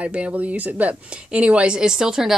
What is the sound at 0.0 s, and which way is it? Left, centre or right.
A woman's voice, centre.